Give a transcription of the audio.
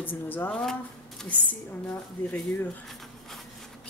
Dinosaure. Ici, on a des rayures.